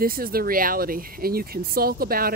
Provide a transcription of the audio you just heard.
This is the reality, and you can sulk about